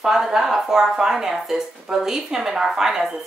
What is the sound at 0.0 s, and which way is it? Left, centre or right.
A woman's voice, centre.